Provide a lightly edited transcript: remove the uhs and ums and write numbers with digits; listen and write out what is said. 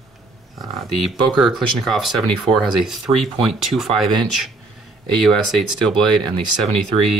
The Boker Kalashnikov 74 has a 3.25 inch AUS-8 steel blade, and the 73